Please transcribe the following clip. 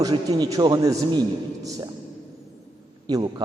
Житті нічого не змінюється. І Лука.